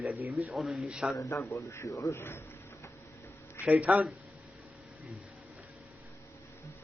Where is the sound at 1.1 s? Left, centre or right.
Left.